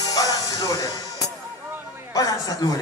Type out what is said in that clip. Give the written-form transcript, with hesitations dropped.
Balance the load. Balance that load.